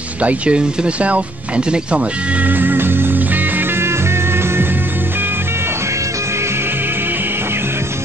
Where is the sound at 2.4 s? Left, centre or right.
Right.